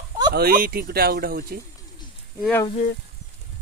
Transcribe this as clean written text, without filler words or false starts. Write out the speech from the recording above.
ଆଉ ଏଇଠି ଗୋଟେ ଆଉ ଗୋଟେ ହଉଛି। ଇଏ ହଉଛି।